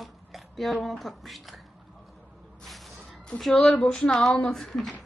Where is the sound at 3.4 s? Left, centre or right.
Centre.